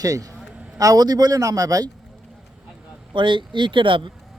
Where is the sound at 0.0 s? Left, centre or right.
Right.